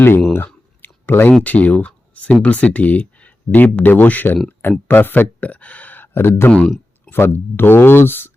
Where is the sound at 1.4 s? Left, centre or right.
Left.